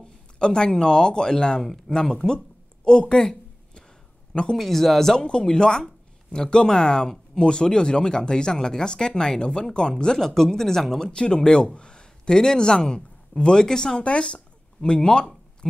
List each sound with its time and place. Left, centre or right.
0.0 s speech: left
3.2 s a sound: left
4.6 s speech: centre
5.4 s speech: left
10.2 s speech: centre
11.1 s a man's voice: left
13.9 s speech: left